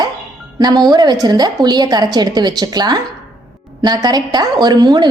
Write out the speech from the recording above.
நம்ம ஊற வச்சிருந்த புளியை கரைச்சி எடுத்து வச்சுக்கலாம். நான் கரெக்டாக ஒரு 3